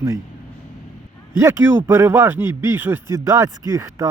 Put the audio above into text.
Як і у переважній більшості датських та